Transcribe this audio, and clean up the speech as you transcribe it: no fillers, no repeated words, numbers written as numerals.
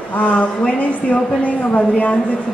When is the opening of Adrian's exhibition?